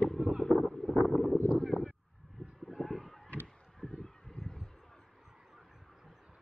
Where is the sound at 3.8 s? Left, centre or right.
Centre.